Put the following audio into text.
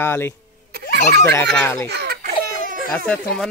কালী, ভদ্রকালী। আচ্ছা, তোমার।